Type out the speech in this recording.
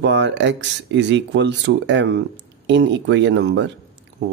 Bar x is equals to m in equation number.